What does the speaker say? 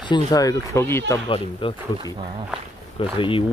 신사에도 격이 있단 말입니다. 격이. 그래서 이